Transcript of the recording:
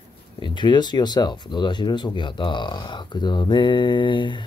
Introduce yourself. 너 자신을 소개하다. 그 다음에.